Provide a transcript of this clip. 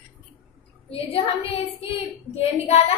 ये जो हमने इसकी घेर निकाला।